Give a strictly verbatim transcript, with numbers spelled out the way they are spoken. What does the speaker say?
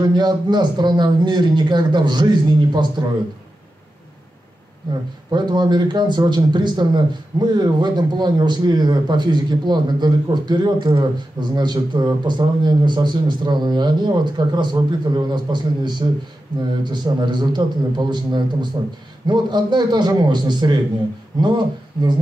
Ни одна страна в мире никогда в жизни не построит. Поэтому американцы очень пристально, мы в этом плане ушли по физике плазмы далеко вперед, значит, по сравнению со всеми странами. Они вот как раз выпытали у нас последние все эти самые результаты, полученные на этом основе. Ну вот одна и та же мощность средняя, но...